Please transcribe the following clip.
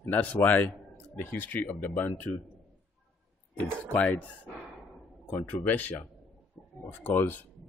And that's why the history of the Bantu is quite controversial. Of course,